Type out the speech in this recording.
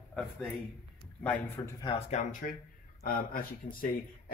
Of the main front of house gantry. As you can see,